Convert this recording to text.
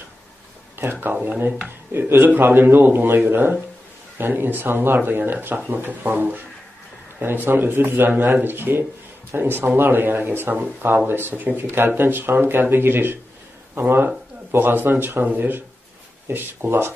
Tək qalır. Yəni özü problemli olduğuna görə, yəni insanlar da yəni ətrafına toplanmır. Yəni insan özü düzəlməlidir ki, yəni insanlar da gərək insan qəbul etsin. Çünki qəlbdən çıxan qəlbə girir. Amma boğazdan çıxan deyir, heç qulaq.